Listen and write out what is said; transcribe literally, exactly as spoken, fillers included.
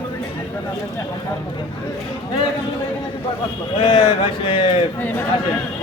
এই ভাই সাহেব, আসেন।